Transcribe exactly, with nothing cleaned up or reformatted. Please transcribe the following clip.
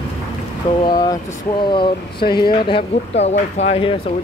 So uh, just want to say here they have good uh, Wi-Fi here, so we.